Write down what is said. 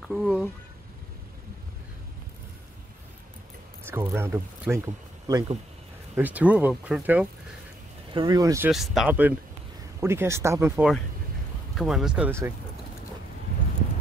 Cool. Let's go around them, flank them, flank them. There's two of them, Crypto. Everyone's just stopping. What are you guys stopping for? Come on, let's go this way.